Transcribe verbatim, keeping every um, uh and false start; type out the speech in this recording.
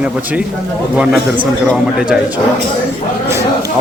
પછી ભગવાનના દર્શન કરવા માટે જાય છે.